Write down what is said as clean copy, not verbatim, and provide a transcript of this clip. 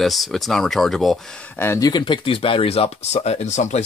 This, it's non-rechargeable, and you can pick these batteries up in some places.